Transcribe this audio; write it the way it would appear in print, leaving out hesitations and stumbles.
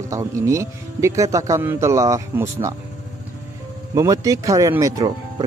Tahun ini dikatakan telah musnah. Memetik Harian Metro,